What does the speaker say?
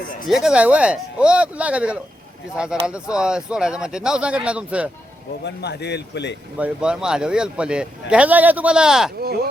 एकच आहे वय. ओ लागा बिगा 30,000 आलं तर सोडायचं म्हणते. नाव सांगत ना तुमचं? बबन महादेव एलपले. बर, महादेव येलपले. घ्यायचा काय तुम्हाला?